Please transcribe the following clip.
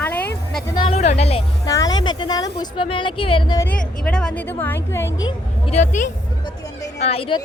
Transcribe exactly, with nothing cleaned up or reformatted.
നാളെയും മറ്റന്നാളും കൂടെ ഉണ്ടല്ലേ? നാളെയും മറ്റന്നാളും പുഷ്പമേളയ്ക്ക് വരുന്നവര് ഇവിടെ വന്ന് ഇത് വാങ്ങിക്കുവാണെങ്കിൽ ഇരുപത്തി ആ ഇരുപത്തി.